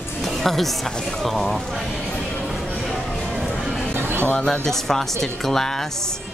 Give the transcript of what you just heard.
Those are cool. Oh, I love this frosted glass.